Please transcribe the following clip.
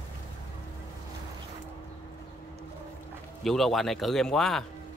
Vụ đồ quà này cự em quá.